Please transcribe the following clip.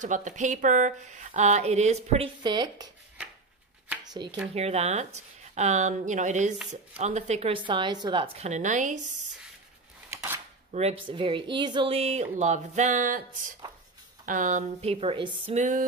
About the paper, it is pretty thick, so you can hear that. You know, it is on the thicker side, so that's kind of nice. Rips very easily, love that. Paper is smooth.